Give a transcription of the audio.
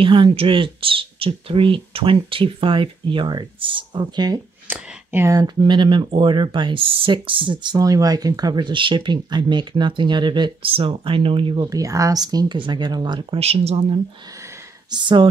300 to 325 yards, okay? And minimum order by 6. It's the only way I can cover the shipping. I make nothing out of it, so I know you will be asking because I get a lot of questions on them. So